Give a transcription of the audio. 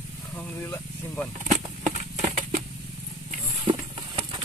Alhamdulillah, simpan.